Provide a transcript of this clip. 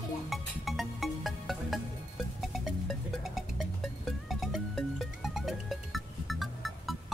(no speech)